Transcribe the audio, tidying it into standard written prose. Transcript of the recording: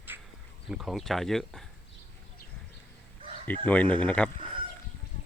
เป็นของจ่าเยอะ อีกหน่วยหนึ่งนะครับ